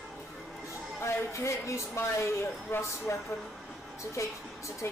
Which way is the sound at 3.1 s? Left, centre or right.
Left.